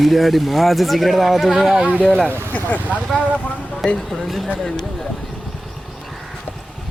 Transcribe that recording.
Video mass cigarette తాగుతుండు ఆ వీడియోలో.